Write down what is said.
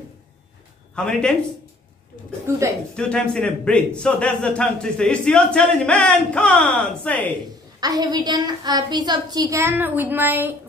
How many times? Two times. Two times in a breath. So that's the tongue twister. It's your challenge, man. Come on, say. I have eaten a piece of chicken with my